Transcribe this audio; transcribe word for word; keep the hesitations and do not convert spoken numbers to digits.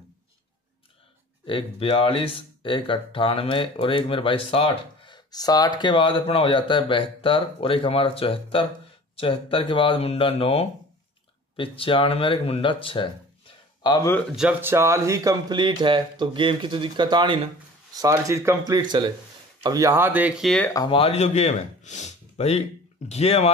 एक बयालीस, एक अट्ठानवे और एक मेरे भाई साठ। साठ के बाद अपना हो जाता है बहत्तर और एक हमारा चौहत्तर, चौहत्तर के बाद मुंडा नौ, पिचानवे और एक मुंडा छः। अब जब चाल ही कंप्लीट है तो गेम की तो दिक्कत आनी ना, सारी चीज कंप्लीट चले। अब यहाँ देखिए हमारी जो गेम है भाई, ये हमारी।